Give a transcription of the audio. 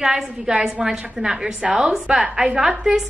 Guys, if you guys want to check them out yourselves. But I got this